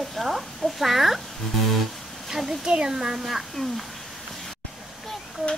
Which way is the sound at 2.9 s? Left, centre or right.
Centre.